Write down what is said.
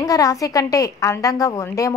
రాశి కంటే అందంగా ఉందేమో.